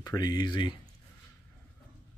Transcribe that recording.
Pretty easy.